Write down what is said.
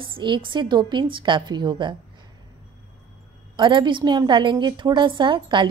1 से 2 पिंच काफ़ी होगा। और अब इसमें हम डालेंगे थोड़ा सा काली।